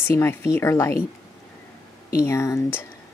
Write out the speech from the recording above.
See, my feet are light, and